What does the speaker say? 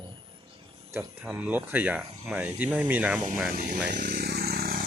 จัดทำรถขยะใหม่ที่ไม่มีน้ำออกมาดีไหม